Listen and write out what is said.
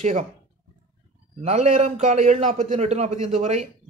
நல்ல நேரம் காலை 7:41 8:45 வரை.